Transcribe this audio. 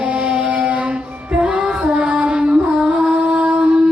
งพระสัทธรรม